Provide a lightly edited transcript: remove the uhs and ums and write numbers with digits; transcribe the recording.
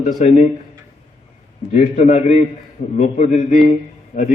सैनिक, ज्येष्ठ नागरिक, लोकप्रतिनिधी.